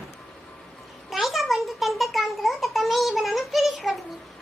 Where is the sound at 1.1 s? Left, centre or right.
Centre.